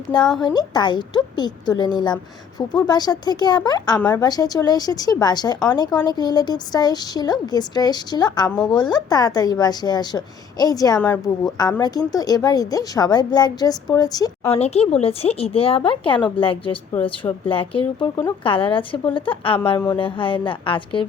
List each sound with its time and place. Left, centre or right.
0.3 s a woman's voice: centre
8.4 s speech: centre
8.7 s a woman's voice: centre
14.6 s a woman's voice: left